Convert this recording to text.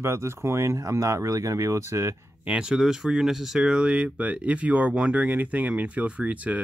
About this coin, I'm not really going to be able to answer those for you necessarily, but if you are wondering anything, I mean, feel free to